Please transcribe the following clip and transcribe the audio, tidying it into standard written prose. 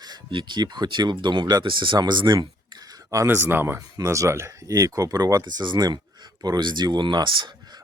які б хотіли б домовлятися саме з ним, а не з нами, на жаль, і кооперуватися з ним по розділу нас.